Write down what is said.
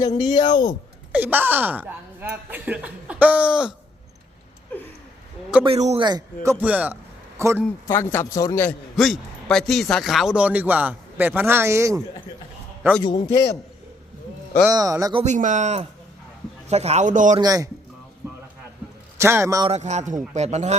อย่างเดียว ไอ้บ้า จังครับ เออ ก็ไม่รู้ไง ก็เผื่อคนฟังสับสนไง เฮ้ย ไปที่สาขาอุดรดีกว่า 8,500 เอง เราอยู่กรุงเทพ เออ แล้วก็วิ่งมาสาขาอุดรไง เมาราคาถูก ใช่ มาเอาราคาถูก 8,500